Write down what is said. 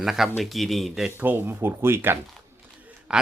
นะครับ เมื่อกี้นี้ได้โทรมาพูดคุยกัน